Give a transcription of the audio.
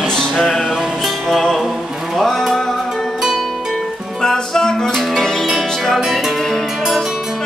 No céu, sol, luar, nas águas cristalinas.